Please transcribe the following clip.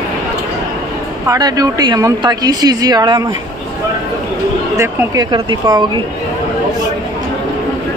आड़ा ड्यूटी है ममता की ECG आड़ा में, देखूं क्या कर दी पाओगी।